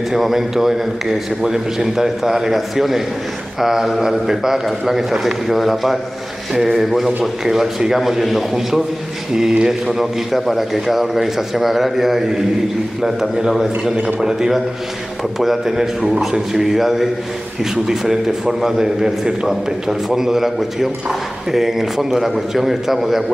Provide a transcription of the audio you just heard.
Este momento en el que se pueden presentar estas alegaciones al PEPAC, al Plan Estratégico de la PAC, bueno, pues que sigamos yendo juntos, y eso no quita para que cada organización agraria y también la organización de cooperativas pues pueda tener sus sensibilidades y sus diferentes formas de ver ciertos aspectos. El fondo de la cuestión, en el fondo de la cuestión estamos de acuerdo.